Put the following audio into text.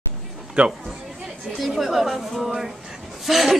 Go. 3.14. 5.